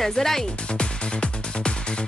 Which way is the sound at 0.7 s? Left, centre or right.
Left.